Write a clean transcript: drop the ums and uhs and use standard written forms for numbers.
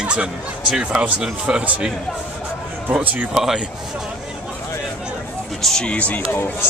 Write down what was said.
2013. Brought to you by the Cheesy Horse.